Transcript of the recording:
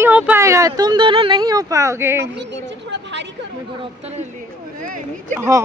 हो पाएगा, तुम दोनों नहीं हो पाओगे। नीचे थोड़ा भारी करो। हाँ।